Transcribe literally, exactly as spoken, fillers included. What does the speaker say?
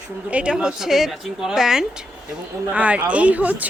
এটা হচ্ছে প্যান্ট, আর এই হচ্ছে।